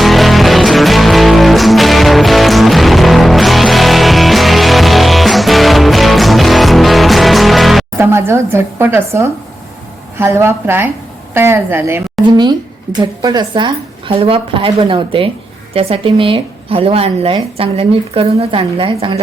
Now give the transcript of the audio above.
आता माझं झटपट असं हलवा फ्राय तयार झालं आहे. आज मी झटपट असा हलवा फ्राय बनवते. त्यासाठी मी एक हलवा आणला आहे, चांगला नीट करूनच आणला आहे, चांगला.